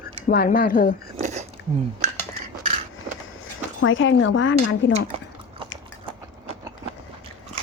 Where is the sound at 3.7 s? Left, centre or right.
Left.